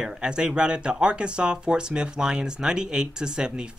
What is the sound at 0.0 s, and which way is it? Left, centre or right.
Speech, centre.